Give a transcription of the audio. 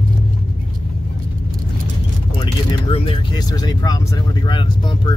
I wanted to give him room there in case there's any problems. I didn't want to be right on his bumper.